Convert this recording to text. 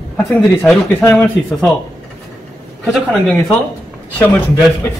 학생들이 자유롭게 사용할 수 있어서 쾌적한 환경에서 시험을 준비할 수가 있습니다.